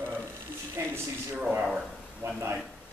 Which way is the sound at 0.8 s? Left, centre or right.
Right.